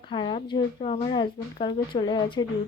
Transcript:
খারাপ, যেহেতু আমার হাজব্যান্ড কালকে চলে গেছে ডিউটি।